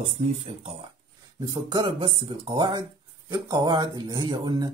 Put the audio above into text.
تصنيف القواعد. نفكرك بس بالقواعد. القواعد اللي هي قلنا.